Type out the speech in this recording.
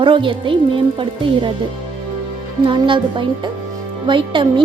ஆரோக்கியத்தை மேம்படுத்துகிறது. நான்காவது பாயிண்ட்டு, வைட்டமின்.